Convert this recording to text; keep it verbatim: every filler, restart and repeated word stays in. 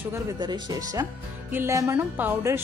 Sugar വിതറിയ ശേഷം ഈ ലെമണും powder.